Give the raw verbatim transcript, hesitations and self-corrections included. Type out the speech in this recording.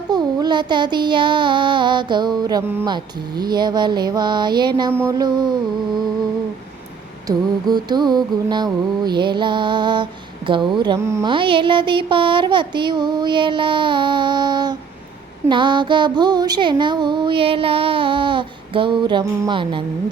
పూల తదియా గౌరమ్మ కీయవలె వాయనములు. తూగు తూగున ఊయలా గౌరమ్మ ఎలది పార్వతి ఊయలా. నాగభూషణ ఊయలా గౌరమ్మ నంది.